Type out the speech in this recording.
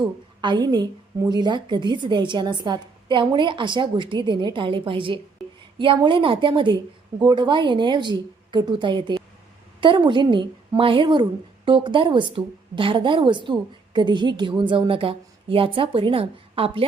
आईने मुलीला कधीच द्यायच्या नसतात. त्यामुळे अशा गोष्टी देणे टाळले पाहिजे. यामुळे नात्यामध्ये गोडवा येण्याऐवजी कटुता येते. तर मुलींनी माहेरवरून टोकदार वस्तू, धारदार वस्तू कधीही घेऊन जाऊ नका. याचा परिणाम आपल्या